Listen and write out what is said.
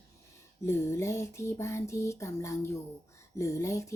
หรือเลขที่บ้านที่กำลังอยู่ หรือเลขที่